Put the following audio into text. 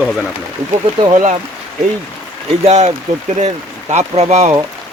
হবেন আপনারা? উপকৃত হলাম। এই যা চৈত্রের তাপ প্রবাহ।